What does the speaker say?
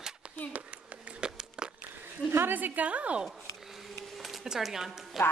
Here. How does it go? It's already on.